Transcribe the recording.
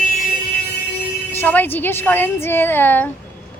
সবাই জিজ্ঞেস করেন যে।